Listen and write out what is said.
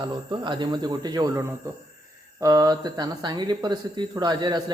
आलो होतो, आधीमध्ये कुठे जेवलो नव्हतो. तर त्यांना सांगितली परिस्थिती, थोडं आजारी असल्या.